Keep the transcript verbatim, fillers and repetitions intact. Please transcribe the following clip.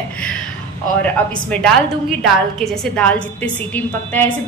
और अब इसमें डाल दूंगी। डाल के जैसे दाल जितने सीटी में पकता है ऐसे।